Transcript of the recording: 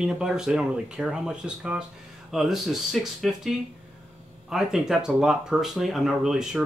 Peanut butter, so they don't really care how much this costs. This is $6.50. I think that's a lot personally. I'm not really sure.